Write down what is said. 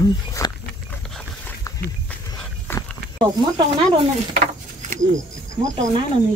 Muab rau nab rau nws. Muab rau nab rau nws.